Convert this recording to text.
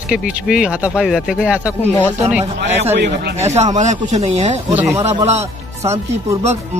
के बीच भी हाथापाई हो जाती है, कहीं ऐसा कोई माहौल तो नहीं? ऐसा हमारा कुछ नहीं है और हमारा बड़ा शांतिपूर्वक।